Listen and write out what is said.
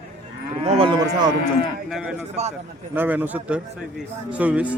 तर mobile number सांगा तुमचा. 9970. 9970. 26. 26.